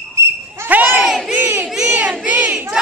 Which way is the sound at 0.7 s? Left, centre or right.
Right.